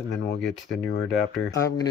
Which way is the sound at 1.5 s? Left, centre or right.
Centre.